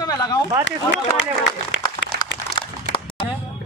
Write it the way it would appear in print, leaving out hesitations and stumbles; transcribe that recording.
मैं लगा हूँ। बातें सुनो पहले वो।